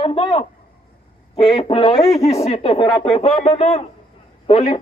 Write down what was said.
Και η πλοήγηση των θεραπευόμενων, των